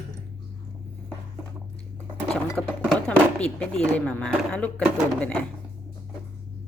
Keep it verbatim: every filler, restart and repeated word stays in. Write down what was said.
สองกระปุกก็ทำไมปิดไม่ดีเลยหมามาเอารูปการ์ตูนไปไหน